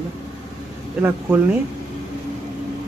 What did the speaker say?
यसलाई खोल्ने।